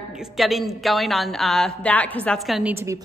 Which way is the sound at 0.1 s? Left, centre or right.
Centre.